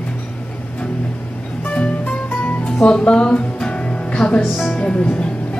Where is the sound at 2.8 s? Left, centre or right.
Centre.